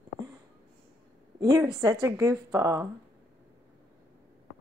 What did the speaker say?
You're such a goofball.